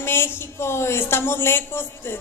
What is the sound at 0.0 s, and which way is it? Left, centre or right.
A woman's voice, left.